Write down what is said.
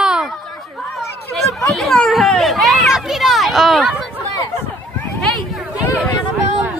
Hey, bucket on. Oh. Hey.